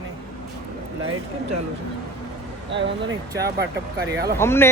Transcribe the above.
Light કેમ ચાલુ છે? કાંઈ વાંધો નહીં, ચા બા ટપકારી. હાલો અમને.